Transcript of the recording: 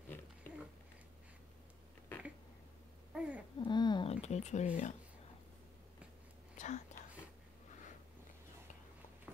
응, 이제 졸려. 자, 자.